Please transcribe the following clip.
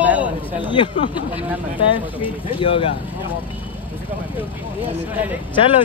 Yoga. चलो।